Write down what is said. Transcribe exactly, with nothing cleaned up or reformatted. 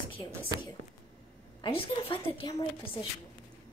Q, S Q. I'm just gonna find the damn right position.